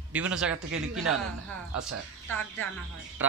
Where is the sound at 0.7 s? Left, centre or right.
Right.